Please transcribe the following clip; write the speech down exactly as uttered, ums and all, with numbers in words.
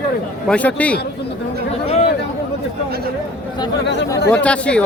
পঁয়ষট্টি, পঁচাশি।